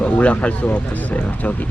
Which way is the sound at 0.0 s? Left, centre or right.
Left.